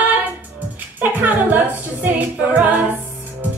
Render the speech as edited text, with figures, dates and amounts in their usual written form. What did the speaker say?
That kind of luck's just ain't for us.